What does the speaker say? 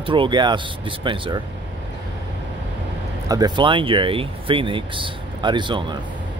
Natural gas dispenser at the Flying J, Phoenix, Arizona.